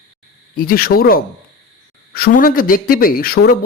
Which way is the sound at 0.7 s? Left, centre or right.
Left.